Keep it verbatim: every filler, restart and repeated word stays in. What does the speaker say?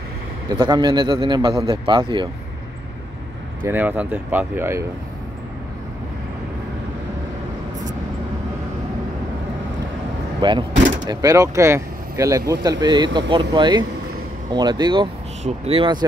Esta camioneta tiene bastante espacio. Tiene bastante espacio ahí, ¿verdad? Bueno, espero que, que les guste el videito corto ahí. Como les digo, suscríbanse.